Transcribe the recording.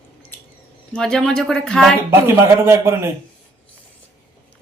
মজা মজা করে খা একটু। বাকি মাখাটুকু একবারে নেই।